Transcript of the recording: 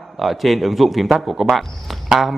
ở trên ứng dụng phím tắt của các bạn.